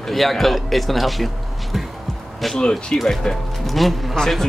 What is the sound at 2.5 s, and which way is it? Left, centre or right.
Speech, centre.